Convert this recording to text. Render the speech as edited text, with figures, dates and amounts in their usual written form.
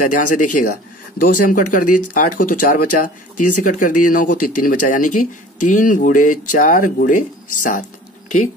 ध्यान से देखिएगा, 2 से हम कट कर दिए 8 को तो 4 बचा, 3 से कट कर दिए 9 को तो 3 बचा, यानी कि 3 गुणे 4 गुणे 7, ठीक।